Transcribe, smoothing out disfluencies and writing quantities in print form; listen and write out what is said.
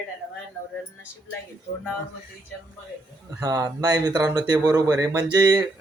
भेटायला माझ्या नवऱ्याला नशीब लागेल, तोंडावर बोलते, विचारून बघायचं. हा, नाही मित्रांनो, ते बरोबर आहे. म्हणजे.